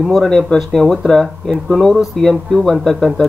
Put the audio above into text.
13ನೇ ಪ್ರಶ್ನೆಯ ಉತ್ತರ 800 cm³ ಅಂತಕ್ಕಂಥದ್ದು.